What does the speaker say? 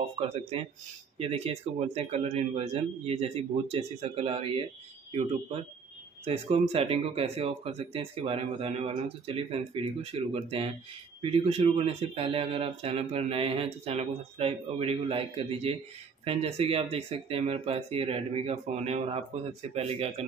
Of कर सकते हैं। ये देखिए, इसको बोलते हैं कलर इन्वर्जन। ये जैसी भूत जैसी शक्ल आ रही है यूट्यूब पर, तो इसको हम सेटिंग को कैसे ऑफ कर सकते हैं इसके बारे में बताने वाला हूँ। तो चलिए फ्रेंड्स, वीडियो को शुरू करते हैं। वीडियो को शुरू करने से पहले अगर आप चैनल पर नए हैं तो चैनल को सब्सक्राइब और वीडियो को लाइक कर दीजिए। फ्रेंड्स, जैसे कि आप देख सकते हैं मेरे पास ये रेडमी का फ़ोन है और आपको सबसे पहले क्या करना